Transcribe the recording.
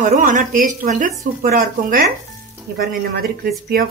வரும், ஆனால் டேஸ்ட் வந்து சூப்பராக இருக்குங்க. இங்கே பாருங்க, இந்த மாதிரி கிறிஸ்பியாக.